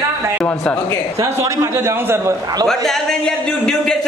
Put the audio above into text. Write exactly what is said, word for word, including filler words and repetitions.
One start. Okay. Sir, sorry, પાછો જાઉં sir. What the hell, man? You do duty.